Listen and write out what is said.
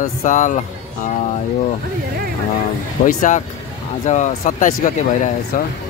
साल यो वैशाख आज 27 गते भइरहेछ।